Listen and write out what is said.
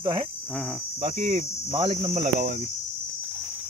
है। हाँ हाँ। बाकी माल एक नंबर लगा हुआ है अभी।